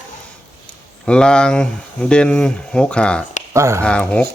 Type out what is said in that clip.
ล่างเด่น 65 56